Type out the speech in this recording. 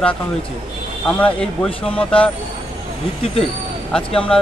রাখা হয়েছে। আমরা এই বৈষম্যতার ভিত্তিতে আজকে আমরা।